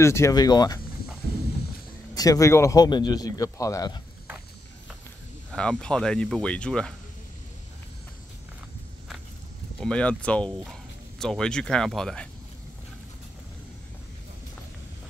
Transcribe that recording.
这是天妃宫啊，天妃宫的后面就是一个炮台了，好像炮台已经被围住了。我们要走回去看一下炮台。